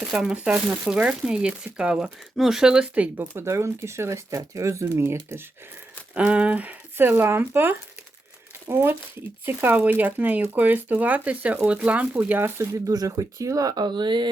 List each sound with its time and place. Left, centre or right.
0.0 s speech: centre
3.3 s speech: right
6.1 s speech: centre
12.4 s speech: right